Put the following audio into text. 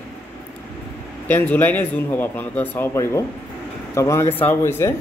10 জুলাই নে জুন হ'ব, আপোনালোকে চাব পাৰিব। তো আপোনালোকে চাব পাৰিছে।